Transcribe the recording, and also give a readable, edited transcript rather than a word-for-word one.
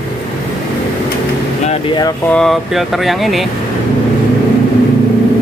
Nah, di elko filter yang ini.